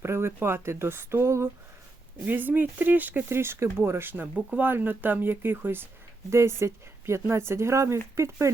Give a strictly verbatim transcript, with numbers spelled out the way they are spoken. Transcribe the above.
Прилипати до столу, візьміть трішки-трішки борошна, буквально там якихось десять-п'ятнадцять грамів, підпиліть.